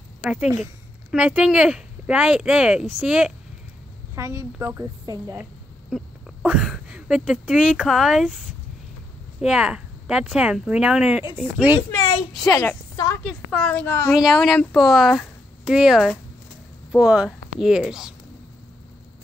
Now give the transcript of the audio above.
My finger right there. You see it? Shiny broke her finger. With the three cars. Yeah, that's him. We known him. Excuse me. Shut up. My sock is falling off. We known him for 3 or 4 years.